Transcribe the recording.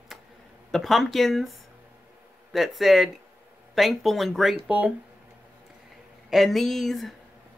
The pumpkins that said thankful and grateful. And these